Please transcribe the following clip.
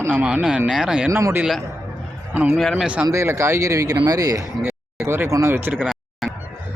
நம்ம இன்னும் நேரம் என்ன முடியல. ஆனால் உண்மையாலுமே சந்தையில் காய்கறி விற்கிற மாதிரி இங்கே குதிரை கொண்டு வந்து வச்சுருக்கிறாங்க.